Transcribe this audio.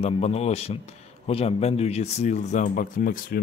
Bana ulaşın. Hocam ben de ücretsiz yıldızname baktırmak istiyorum.